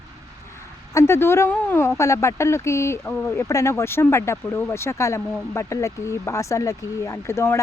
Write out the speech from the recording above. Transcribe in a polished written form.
అంత దూరము ఒకవేళ బట్టలకి ఎప్పుడైనా వర్షం పడ్డప్పుడు, వర్షాకాలము బట్టలకి, బాసన్లకి, అంట్లు తోమడానికి.